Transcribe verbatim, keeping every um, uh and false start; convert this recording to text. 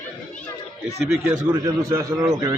ACB case గురించి ఎందుకు చేస్తున్నారు? ఒక.